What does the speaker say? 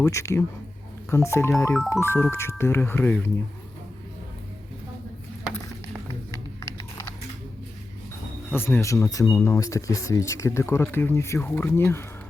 Ручки канцелярію по 44 гривні. Знижено ціну на ось такі свічки декоративні фігурні.